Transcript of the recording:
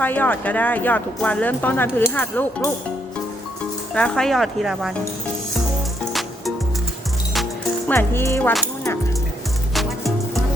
อยๆหยอดก็ได้หยอดทุกวันเริ่มต้นวันพฤหัสลูกลูก แล้วค่อยหยอดทีละวัน เหมือนที่วัดนู่นน่ะ